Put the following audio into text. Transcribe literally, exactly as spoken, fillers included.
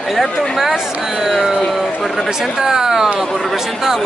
El Artur Mas eh, pues representa, pues representa.